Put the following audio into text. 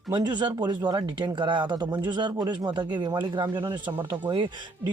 Manjusar police દ્વારા detain કરાયા હતા. તો મંજુસર પોલીસ મથકે વેમાલી ગ્રામજનો અને સમર્થકોએ.